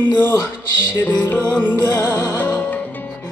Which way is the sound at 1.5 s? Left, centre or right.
Left.